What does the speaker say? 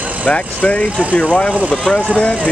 Backstage at the arrival of the president.